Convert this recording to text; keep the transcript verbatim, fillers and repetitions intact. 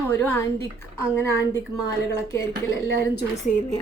ഒരു ആൻറ്റിക്, അങ്ങനെ ആൻറ്റിക് മാലകളൊക്കെ ആയിരിക്കുമല്ലോ എല്ലാവരും ചൂസ് ചെയ്യുന്നത്.